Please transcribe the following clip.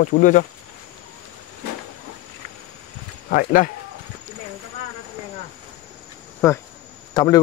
Chú đưa cho. Đấy, đây. Rồi, cắm được.